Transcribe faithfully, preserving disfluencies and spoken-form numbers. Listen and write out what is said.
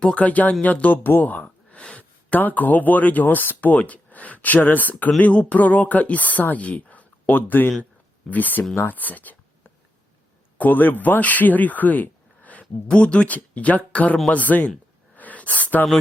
Покаяння до Бога. Так говорить Господь через книгу пророка Ісаї один вісімнадцять. Коли ваші гріхи будуть як кармазин, стануть.